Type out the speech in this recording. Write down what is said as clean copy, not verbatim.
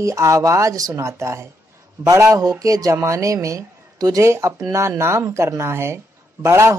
आवाज़ सुनाता है। बड़ा होके ज़माने में तुझे अपना नाम करना है, बड़ा।